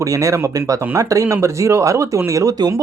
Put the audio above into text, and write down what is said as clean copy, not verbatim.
கூடிய நேரம் அப்படின்னு பார்த்தோம்னா ட்ரெயின் நம்பர் 06179.